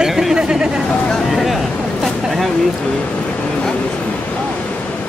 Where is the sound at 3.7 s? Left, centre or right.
Left.